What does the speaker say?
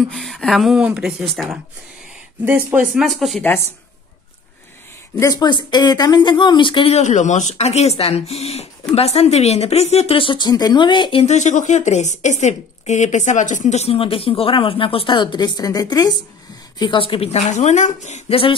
A muy buen precio estaba. Después, más cositas. Después, también tengo mis queridos lomos. Aquí están. Bastante bien de precio, 3,89. Y entonces he cogido tres. Este que pesaba 855 gramos me ha costado 3,33. Fijaos qué pinta más buena. Ya sabéis.